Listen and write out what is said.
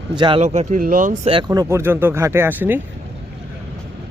ঝালকাঠির লঞ্চ এখনো পর্যন্ত ঘাটে আসেনি।